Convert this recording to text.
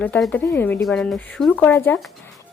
তাড়াতাড়ি রেমেডি বানানো শুরু করা যাক।